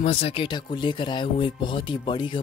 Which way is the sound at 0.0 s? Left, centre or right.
Left.